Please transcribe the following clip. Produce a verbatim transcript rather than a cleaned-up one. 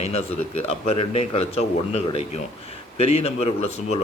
Minus இருக்குது. அப்போ ரெண்டையும் கழிச்சா ஒன்று கிடைக்கும். பெரிய நம்பருக்குள்ள சிம்பல்.